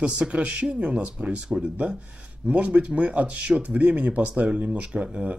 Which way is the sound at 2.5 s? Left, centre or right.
Right.